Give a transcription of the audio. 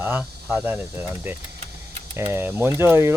하단에 들어가는데, 먼저.